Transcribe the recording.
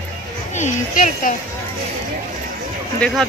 चलता। देखा।